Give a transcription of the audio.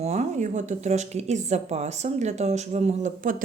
Його тут трошки із запасом, для того, щоб ви могли потримати.